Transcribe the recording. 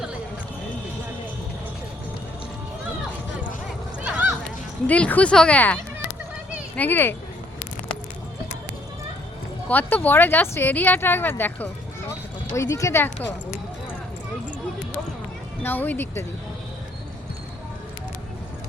দিল খুশ হো গয়া নাকি রে? কত বড় জাস্ট এরিয়াটা একবার দেখো, ওইদিকে দেখো না, ওই দিকটা দিকে।